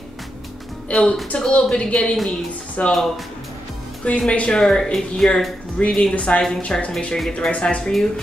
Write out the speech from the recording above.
It took a little bit of getting these, so please make sure if you're reading the sizing chart to make sure you get the right size for you.